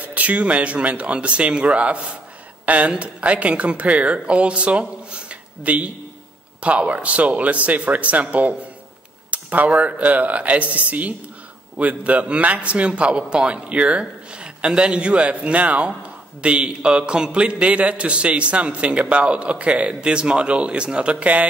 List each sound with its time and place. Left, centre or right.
0.0 s a man's voice: right